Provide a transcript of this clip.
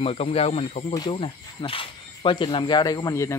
10 công rau của mình khủng cô chú nè. Nè, quá trình làm rau đây của mình gì nè.